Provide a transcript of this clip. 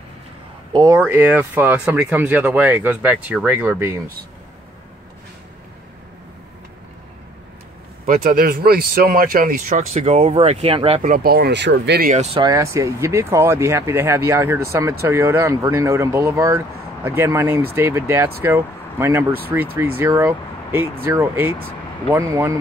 Or if somebody comes the other way, it goes back to your regular beams. But there's really so much on these trucks to go over. I can't wrap it up all in a short video, so I ask you, give me a call. I'd be happy to have you out here to Summit Toyota on Vernon Odom Boulevard. Again, my name is David Datsko. My number is 330-808-11.